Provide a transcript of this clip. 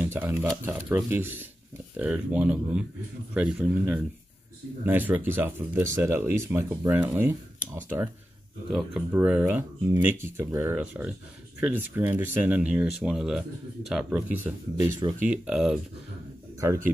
And talking about top rookies, there's one of them, Freddie Freeman. They're nice rookies off of this set at least. Michael Brantley, All-Star. Go Cabrera, Mickey Cabrera, sorry. Curtis Granderson, and here's one of the top rookies, a base rookie of Carter K.